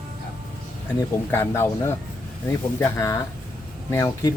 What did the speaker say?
ครับ อันนี้ผมการเดาเนอะอันนี้ผมจะหา แนวคิด